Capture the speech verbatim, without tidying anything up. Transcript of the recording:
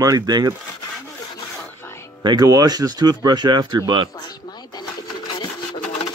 Money, dang it. I can wash this toothbrush after, but...